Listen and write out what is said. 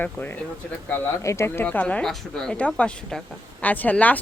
করে। এই হচ্ছে এটা কালার। এটা একটা কালার। 500 টাকা। এটাও 500 টাকা। আচ্ছা, লাস্ট।